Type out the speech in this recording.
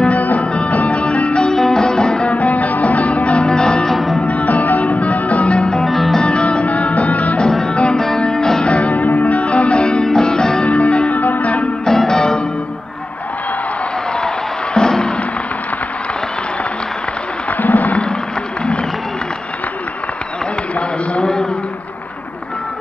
Thank you, Connoisseur.